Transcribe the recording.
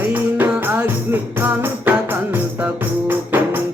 అయిన అగ్ని అంతకంతకు.